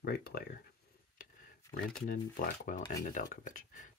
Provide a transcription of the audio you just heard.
Right player. Rantanen, Blackwell, and Nedeljkovic.